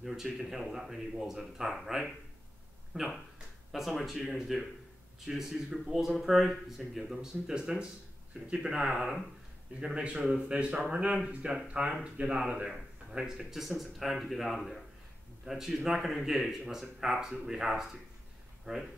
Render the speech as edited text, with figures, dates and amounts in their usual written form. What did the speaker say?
No cheetah can handle that many wolves at a time, right? No, that's not what a cheetah is going to do. The cheetah sees a group of wolves on the prairie, he's going to give them some distance. He's going to keep an eye on them. He's going to make sure that if they start running down, he's got time to get out of there. All right? He's got distance and time to get out of there. That cheetah's not going to engage unless it absolutely has to. All right?